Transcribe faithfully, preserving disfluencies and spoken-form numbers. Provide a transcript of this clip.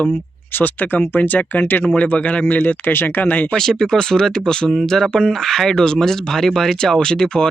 स्वस्त कंपनीच्या कंटेंटमुळे बघायला मिळेल, यात काही शंका नाही. कपाशी पिकावर सुरुवातीपासून जर आपण हाय डोस म्हणजेच भारी भारीच्या औषधी फवारणी.